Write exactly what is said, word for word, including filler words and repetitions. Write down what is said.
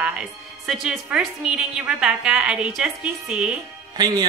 Such as first meeting you, Rebecca, at H S B C, hanging